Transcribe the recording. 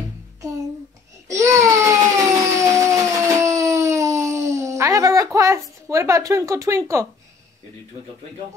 Yay! I have a request. What about Twinkle Twinkle? You do Twinkle Twinkle?